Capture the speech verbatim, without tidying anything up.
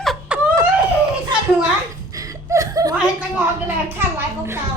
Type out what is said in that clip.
โอ้ยคันหัว หัวให้ตะงอกกันแล้วคันหลายของเก่า